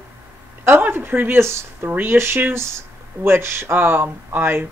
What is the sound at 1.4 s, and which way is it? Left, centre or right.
Speech, right.